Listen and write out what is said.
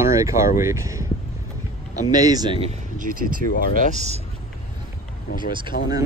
Monterey Car Week. Amazing GT2 RS. Rolls-Royce Cullinan.